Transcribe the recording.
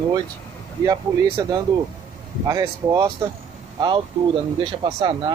Noite e a polícia dando a resposta à altura, não deixa passar nada.